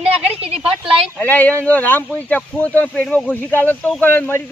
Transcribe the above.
નીકળી સીધી ફટ લાઈન. અલ્યા, એ જો રામપુરી ચક્કુ તો પેટમાં ઘૂસી કાલો તો કરે મરી.